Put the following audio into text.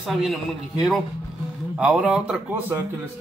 Viene muy ligero. Ahora otra cosa que les